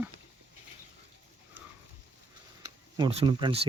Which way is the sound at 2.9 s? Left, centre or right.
Centre.